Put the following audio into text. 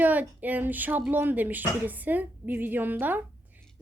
Şablon demiş birisi bir videomda.